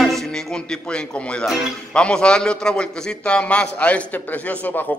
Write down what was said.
Sin ningún tipo de incomodidad. Vamos a darle otra vueltecita más a este precioso bajo.